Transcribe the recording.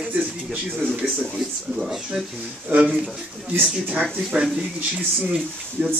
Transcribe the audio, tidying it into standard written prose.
Des Liegendschießen, also besser geht's überhaupt nicht. Ist die Taktik beim Liegendschießen jetzt